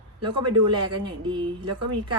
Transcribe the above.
แล้วก็ไปดูแลกันอย่างดี แล้วก็มีกา